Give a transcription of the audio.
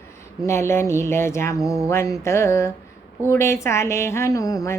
Null नील जामुवंत पुढे चाले हनुमंत.